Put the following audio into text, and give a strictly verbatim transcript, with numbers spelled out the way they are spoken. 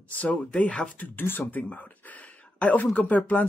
So they have to do something about it. I often compare plants